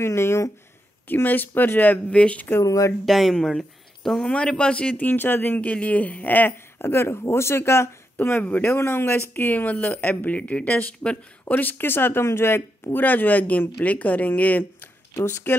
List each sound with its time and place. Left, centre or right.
0.0 s speech: left
1.0 s speech: left
2.0 s speech: left
3.1 s speech: centre
4.3 s speech: left
4.9 s speech: left
5.6 s speech: left
6.8 s speech: left
8.4 s speech: left
8.6 s speech: left
9.3 s speech: left
11.5 s speech: left
13.0 s speech: left
15.5 s speech: left